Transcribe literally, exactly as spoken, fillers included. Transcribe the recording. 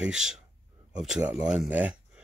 Piece up to that line there.